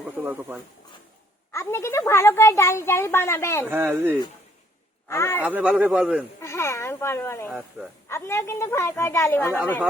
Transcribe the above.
কতবার কপাল। আপনি কিন্তু ভালো করে ডালি ডালি বানাবেন। হ্যাঁ জি, আপনি ভালো করে পারবেন। হ্যাঁ, আমি পারবো না। আচ্ছা। আপনিও কিন্তু ভালো করে ডালি বানাবেন।